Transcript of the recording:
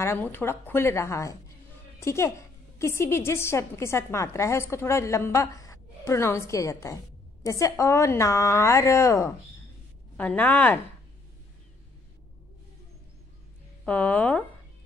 मुंह थोड़ा खुल रहा है, ठीक है। किसी भी जिस शब्द के साथ मात्रा है उसको थोड़ा लंबा प्रोनाउंस किया जाता है। जैसे अनार, अनार, अ।